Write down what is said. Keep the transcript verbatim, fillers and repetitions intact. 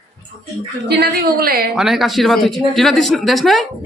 টিনা দিব বলে। অনেক আশীর্বাদ হয়েছে। টিনা দিস দেশ নাই।